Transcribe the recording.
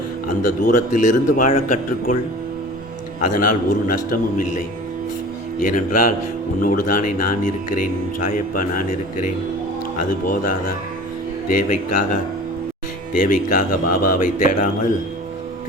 அந்த தூரத்திலிருந்து வாழ கற்றுக்கொள். அதனால் ஒரு நஷ்டமும் இல்லை. ஏனென்றால் உன்னோடு தானே நான் இருக்கிறேன், உன் சாயப்பா நான் இருக்கிறேன். அது போதாதா? தேவைக்காக பாபாவை தேடாமல்.